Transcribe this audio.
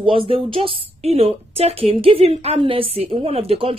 Was they will just take him, give him amnesty in one of the countries.